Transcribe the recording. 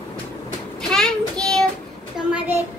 Thank you তোমাদের।